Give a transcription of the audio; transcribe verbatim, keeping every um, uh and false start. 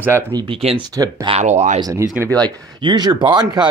Up and he begins to battle Aizen. He's gonna be like, use your Bankai.